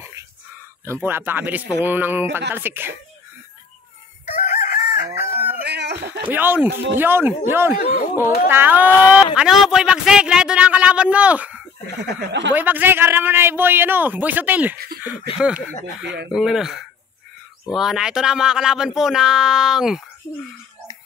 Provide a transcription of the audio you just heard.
Ayan po, napakabilis po ng pagtalsik. Yun! Yun! Yun! Oh, tao! Ano, Boy Bagsik? Na ito na ang kalaban mo! Boy Bagsik, ara naman ay Boy, ano, Boy Sutil. Ang ano. Wah, na ito na mga kalaban po ng...